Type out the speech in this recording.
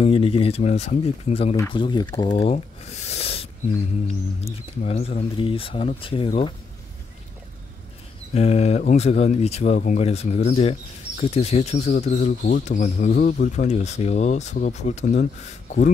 병원이긴 했지만 300병상으로는 부족했고, 이렇게 많은 사람들이 산업체로 옹색한 위치와 공간이었습니다. 그런데 그때 새 청사가 들어설 9월 동안 허허 벌판이었어요. 소가 풀을 뜯는 구름.